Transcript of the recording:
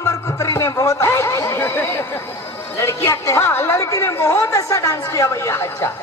कुत्री ने बहुत लड़की आते हैं। हाँ, लड़की ने बहुत अच्छा डांस किया भैया। अच्छा।